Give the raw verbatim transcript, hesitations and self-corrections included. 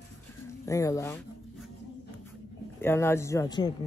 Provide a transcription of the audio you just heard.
I ain't gonna lie. Y'all know I just dropped champion.